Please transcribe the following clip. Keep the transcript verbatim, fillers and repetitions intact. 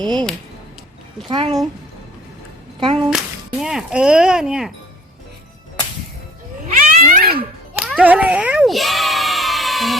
อีกข้างนึง ข้างนึงเนี่ย เออ เนี่ย อืมเจอแล้ว